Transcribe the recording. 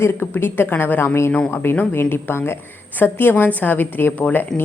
பிடித்த கணவர் அமையணும் அப்படின்னு வேண்டிப்பாங்க. சத்தியவான் சாவித்திரியை போல.